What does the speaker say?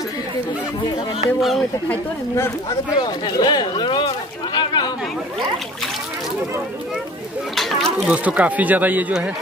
तो दोस्तों काफ़ी ज़्यादा ये जो है।